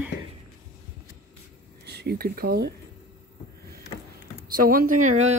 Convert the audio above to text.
You could call it. So one thing I really